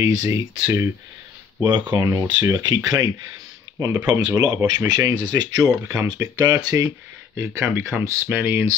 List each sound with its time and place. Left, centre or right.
0.0 s speech: right
1.6 s speech: right
7.5 s speech: right